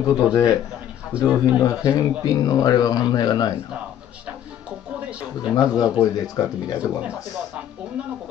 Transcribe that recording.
いうことで、不良品の返品のあれは案内がないな。まずはこれで使ってみたいと思います。